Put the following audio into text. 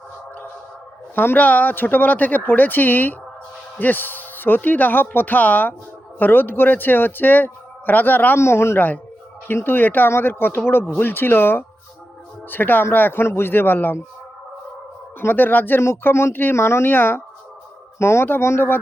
আমরা ছোটোবেলা থেকে পড়েছি যে সতীদাহ প্রথা রোধ করেছে হচ্ছে রাজা রামমোহন রায়, কিন্তু এটা আমাদের কত বড় ভুল ছিল সেটা আমরা এখন বুঝতে পারলাম। আমাদের রাজ্যের মুখ্যমন্ত্রী মাননীয়া মমতা বন্দ্যোপাধ্যায়।